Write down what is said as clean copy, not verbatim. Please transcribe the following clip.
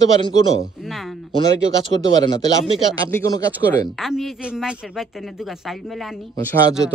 পারেন কোনো? না না, ওনারা কেউ কাজ করতে পারে না। তাহলে আপনি কোনো কাজ করেন? আমি এই যে মাইসের বাড়িতে দুগা চাইল মেলে আনি, সাহায্য।